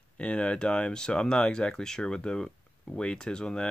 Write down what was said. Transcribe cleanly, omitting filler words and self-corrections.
in dimes, so I'm not exactly sure what the weight is on that.